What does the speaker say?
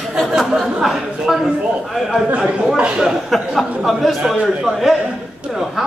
It's all your fault. I launched a missile here, it's going to hit. You know, how